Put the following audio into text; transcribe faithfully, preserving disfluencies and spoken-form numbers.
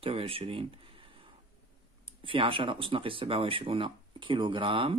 وعشرين في عشرة أس ناقص سبعة وعشرون كيلوغرام.